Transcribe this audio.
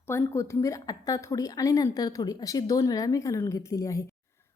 पण कोथिंबीर आत्ता थोडी आणि नंतर थोडी अशी दोन वेळा मी घालून घेतलेली आहे.